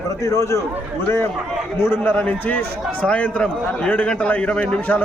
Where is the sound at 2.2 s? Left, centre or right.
Left.